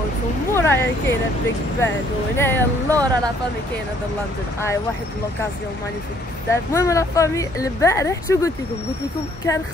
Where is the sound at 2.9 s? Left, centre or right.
Centre.